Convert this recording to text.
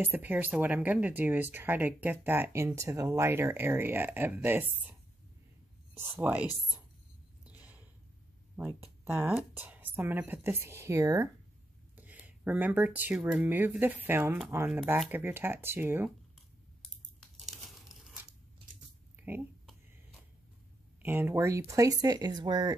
Disappear. So what I'm going to do is try to get that into the lighter area of this slice, like that. So I'm going to put this here. Remember to remove the film on the back of your tattoo. Okay. And where you place it is where